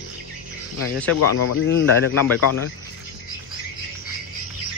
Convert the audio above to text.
Này xếp gọn mà vẫn để được 5-7 con nữa.